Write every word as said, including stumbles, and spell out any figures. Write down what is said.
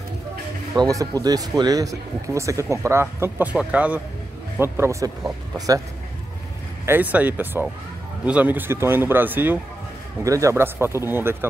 Para você poder escolher o que você quer comprar, tanto para sua casa quanto para você próprio, tá certo? É isso aí, pessoal. Os amigos que estão aí no Brasil, um grande abraço para todo mundo aí que tá.